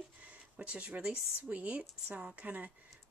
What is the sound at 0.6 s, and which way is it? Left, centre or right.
Speech, right.